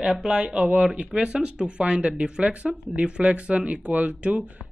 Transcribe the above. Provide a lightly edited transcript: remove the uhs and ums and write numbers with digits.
Apply our equations to find the deflection. Deflection equal to